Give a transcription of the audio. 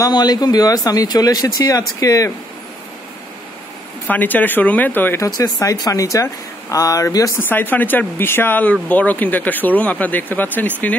আসসালামু আলাইকুম ভিউয়ার্স, আমি চলে এসেছি আজকে ফার্নিচারের শোরুমে। তো এটা হচ্ছে সাইদ ফার্নিচার। আর ভিউয়ার্স, সাইদ ফার্নিচার বিশাল বড় কিন্তু একটা শোরুম, আপনারা দেখতে পাচ্ছেন স্ক্রিনে।